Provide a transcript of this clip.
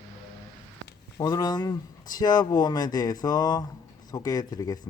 오늘은 치아보험에 대해서 소개해 드리겠습니다.